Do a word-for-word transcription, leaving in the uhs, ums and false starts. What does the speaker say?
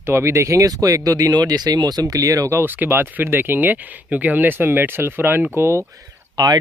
तो अभी देखेंगे इसको एक दो दिन और, जैसे ही मौसम क्लियर होगा उसके बाद फिर देखेंगे, क्योंकि हमने इसमें मेटसल्फुरान को आठ।